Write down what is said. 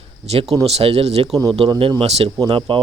যে কোনো সাইজের যে কোনো ধরনের মাছের পোনা পাওয়া।